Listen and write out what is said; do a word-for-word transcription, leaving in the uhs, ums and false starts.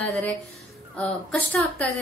ಇದಾರೆ, ಕಷ್ಟ ಆಗ್ತಾ ಇದೆ.